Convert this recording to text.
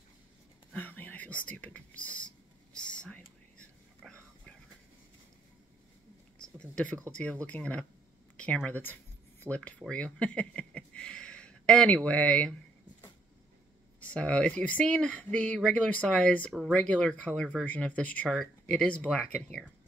Oh man, I feel stupid. Sideways. Oh, whatever. It's the difficulty of looking at a camera that's flipped for you. Anyway, so if you've seen the regular size, regular color version of this chart, it is black in here.